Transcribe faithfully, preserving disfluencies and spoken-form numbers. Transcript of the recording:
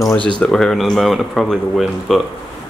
Noises that we're hearing at the moment are probably the wind, but